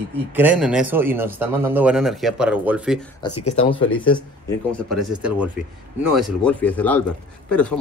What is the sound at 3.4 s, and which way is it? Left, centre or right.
Speech, centre.